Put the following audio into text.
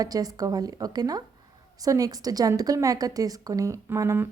చేసుకోవాలి, ఓకేనా? So next జంతికల maker తీసుకుని మనం